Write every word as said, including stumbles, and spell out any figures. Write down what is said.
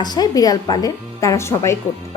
বাসায় বিড়াল পালেন তারা সবাই করতে পারে।